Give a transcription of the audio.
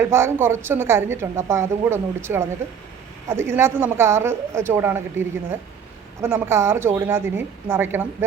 ഭാഗം കുറച്ചൊന്ന് കരിഞ്ഞിട്ടുണ്ട്. അപ്പോൾ അതും കൂടെ ഒന്ന് ഒടിച്ച് കളഞ്ഞിട്ട് അത് ഇതിനകത്ത് നമുക്ക് 6 ചോടാണ് കിട്ടിയിരിക്കുന്നത്. അപ്പം നമുക്ക് 6 ചോടിനകത്ത് ഇനി നിറയ്ക്കണം.